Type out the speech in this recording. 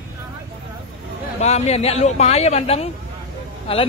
បាទមានអ្នកលក់បាយបានដឹងឥឡូវ។